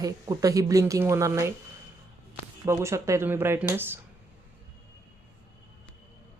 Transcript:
कुठंही ब्लिंकिंग होणार नाही. बघू शकताय तुम्ही ब्राईटनेस.